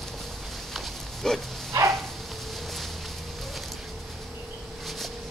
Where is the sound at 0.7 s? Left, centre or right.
Centre.